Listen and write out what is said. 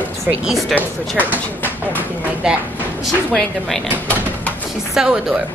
For Easter, for church, everything like that. She's wearing them right now. She's so adorable.